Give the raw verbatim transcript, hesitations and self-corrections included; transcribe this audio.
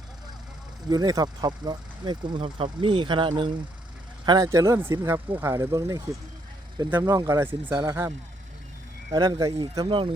อยู่ใน top top เนาะในกลุ่ม top top มีคณะหนึ่ง คณะเจริญศิลป์ครับผู้ขาได้เบิ่งในคลิป เป็นทำนองกาฬสินธุ์สารคาม อันนั้นก็อีกทำนองหนึ่ง.